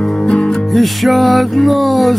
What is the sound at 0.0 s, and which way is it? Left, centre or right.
Music, centre.